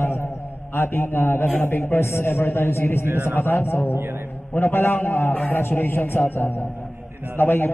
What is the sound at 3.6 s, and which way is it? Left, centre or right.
Speech, left.